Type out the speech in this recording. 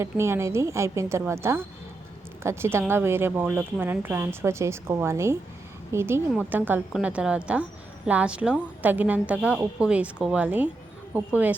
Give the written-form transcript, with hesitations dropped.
చట్నీ అనేది అయిపోయిన తర్వాత ఖచ్చితంగా వేరే బౌల్లోకి మనం ట్రాన్స్ఫర్ చేసుకోవాలి. ఇది మొత్తం కలుపుకున్న తర్వాత లాస్ట్లో తగినంతగా ఉప్పు వేసుకోవాలి. ఉప్పు.